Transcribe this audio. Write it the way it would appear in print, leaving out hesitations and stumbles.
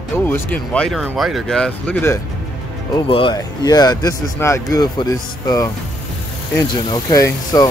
Oh, it's getting whiter and whiter, guys. Look at that. Oh boy. Yeah, this is not good for this engine, okay? So